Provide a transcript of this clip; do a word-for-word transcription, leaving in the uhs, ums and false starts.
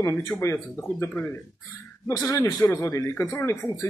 Ничего бояться, да хоть да проверять. Но, к сожалению, все развалили. И контрольных функций.